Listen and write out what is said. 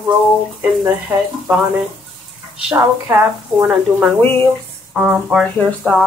Robe in the head bonnet shower cap for when I do my weaves or hairstyle.